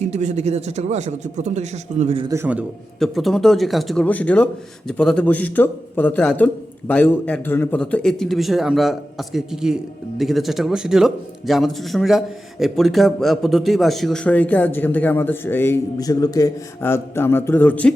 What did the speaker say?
তিনটি বিষয় দেখিয়ে দেওয়ার চেষ্টা করবো। আশা করছি প্রথম থেকে শেষ পর্যন্ত ভিডিওতে সময় দেবো। তো প্রথমত যে কাজটি করবো সেটি হলো যে পদার্থের বৈশিষ্ট্য, পদার্থের আয়তন, বায়ু এক ধরনের পদার্থ, এই তিনটি বিষয়ে আমরা আজকে কী কী দেখিয়ে দেওয়ার চেষ্টা করবো সেটি হলো যে আমাদের ছোটো সময়রা এই পরীক্ষা পদ্ধতি বা শিক্ষক সহায়িকা যেখান থেকে আমাদের এই বিষয়গুলোকে আমরা তুলে ধরছি।